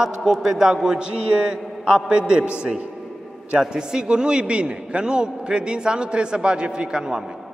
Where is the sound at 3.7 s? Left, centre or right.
Centre.